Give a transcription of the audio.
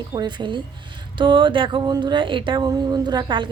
করে ফেলি। তো দেখো বন্ধুরা, এটা আমি বন্ধুরা কালকে।